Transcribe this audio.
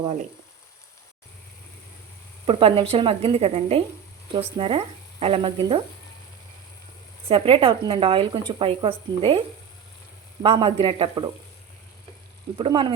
ఇప్పుడు 10 నిమిషాలు మగ్గింది కదండి, చూస్తున్నారా ఎలా మగ్గిందో. సెపరేట్ అవుతుందండి, ఆయిల్ కొంచెం పైకి వస్తుంది బాగా మగ్గినట్టప్పుడు. ఇప్పుడు మనం